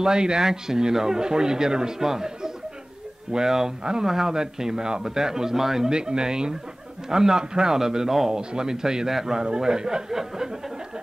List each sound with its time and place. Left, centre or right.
0.0 s a man's voice: right
5.9 s a man's voice: right